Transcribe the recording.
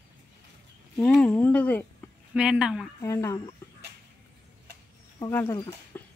உண்டுது. வேண்டாமா? வேண்டாமா, உட்காந்துருக்கான்.